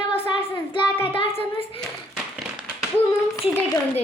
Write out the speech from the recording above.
Basarsanız, like atarsanız bunun size gönderiyorum.